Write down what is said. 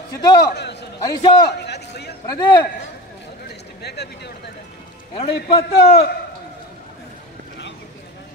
Siddu, Harish, Pradeep. 2:20.